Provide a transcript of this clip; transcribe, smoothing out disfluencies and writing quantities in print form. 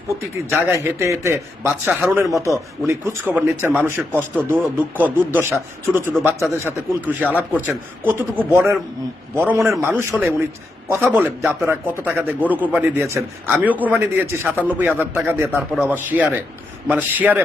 প্রতিটি জায়গায় হেঁটে হেঁটে বাদশাহ হারুনের মতো উনি খোঁজখবর নিচ্ছেন, মানুষের কষ্ট, দুঃখ, দুর্দশা, ছোট ছোট বাচ্চাদের সাথে কোন খুশি আলাপ করছেন। কতটুকু বড় মনের মানুষ হলে উনি কথা বলে যে আপনারা কত টাকা দিয়ে গরু কোরবানি দিয়েছেন। আমিও কোরবানি দিয়েছি 97,000 টাকা দিয়ে, তারপর আবার শেয়ারে, মানে শেয়ারে।